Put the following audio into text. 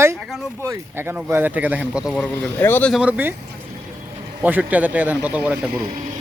91। 91,000 টাকা। দেখেন কত বড় গরু। এটা কত হয়েছে মুরব্বী? 65,000 টাকা। দেখেন কত বড় একটা গরু।